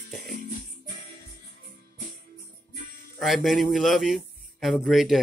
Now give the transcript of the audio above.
All right, Benny, we love you. Have a great day.